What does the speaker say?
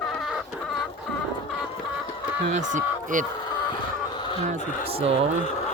51 52.